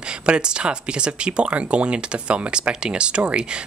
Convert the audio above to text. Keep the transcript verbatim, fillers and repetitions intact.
But it's tough because if people aren't going into the film expecting a story,